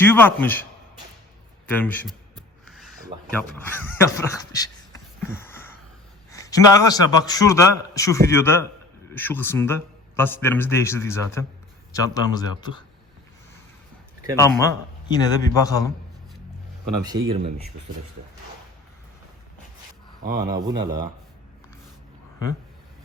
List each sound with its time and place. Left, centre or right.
0.0 s a man's voice: centre
1.6 s speech: centre
2.6 s a sound: centre
3.3 s a man's voice: centre
14.3 s a man's voice: centre
20.2 s speech: right
20.5 s speech: centre